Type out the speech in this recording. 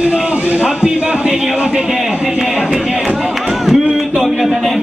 のハッピーバースデーに合わせて、ふーっと皆さんね。